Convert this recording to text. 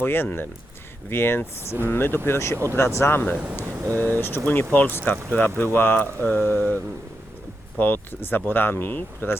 Wojennym. Więc my dopiero się odradzamy, szczególnie Polska, która była pod zaborami, która